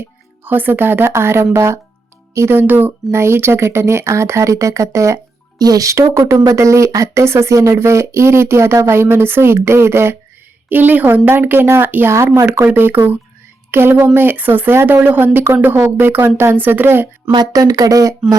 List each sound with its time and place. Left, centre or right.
0.4 s speech: right
3.1 s speech: right
10.7 s speech: right
17.5 s speech: right